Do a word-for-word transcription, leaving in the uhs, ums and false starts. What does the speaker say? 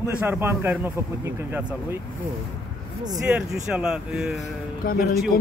Șarban, care nu a făcut nici în viața lui. Sergiu și ala Camera de.